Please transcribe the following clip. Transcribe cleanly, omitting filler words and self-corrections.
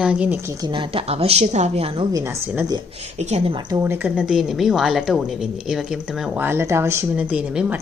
කෙනාගෙන් එක කෙනාට අවශ්‍යතාවය අනුව වෙනස් වෙන දෙයක්. ඒ කියන්නේ මට ඕනේ කරන දේ නෙමෙයි ඔයාලට ඕනේ වෙන්නේ. ඒ වගේම තමයි ඔයාලට අවශ්‍ය වෙන දේ නෙමෙයි මට.